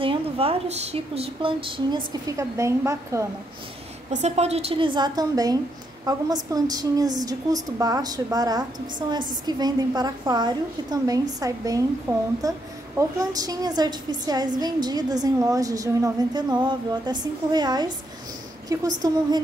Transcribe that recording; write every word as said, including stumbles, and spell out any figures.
Vários tipos de plantinhas que fica bem bacana. Você pode utilizar também algumas plantinhas de custo baixo e barato, que são essas que vendem para aquário, que também sai bem em conta, ou plantinhas artificiais vendidas em lojas de um e noventa e nove ou até cinco reais, que costumam render.